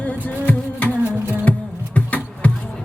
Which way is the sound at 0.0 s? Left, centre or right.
Left.